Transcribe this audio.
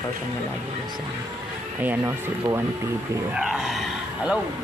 Kanya lagi kasama. Ayan o, si Buwan TV. Oh. Hello.